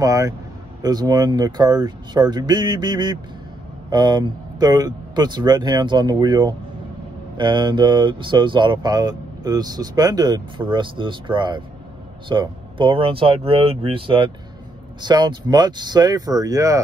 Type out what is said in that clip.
is when the car starts beep, beep, beep, beep, puts the red hands on the wheel and says autopilot is suspended for the rest of this drive. So pull over on side road, reset. Sounds much safer, yeah.